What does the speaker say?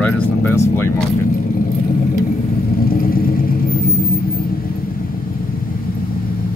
Greatest and best flea market.